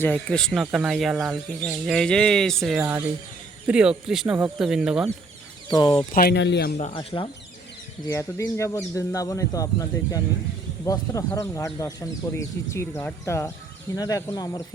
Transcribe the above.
জয় কৃষ্ণ কানাইয়া লাল কি জয়, জয় জয় শ্রী রাধে। প্রিয় কৃষ্ণ ভক্তবৃন্দগণ, তো ফাইনালি আমরা আসলাম যে এতদিন যাবৎ বৃন্দাবনে তো আপনাদেরকে আমি বস্ত্রহরণ ঘাট দর্শন করিয়েছি, চির ঘাটটা। যিনারা এখনও আমার